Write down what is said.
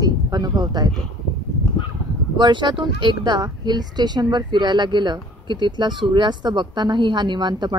अनुभवता येते. वर्षातून एकदा हिल स्टेशनवर फिरायला गेलं की तिथला सूर्यास्त बघतानाही हा निवांतपणा.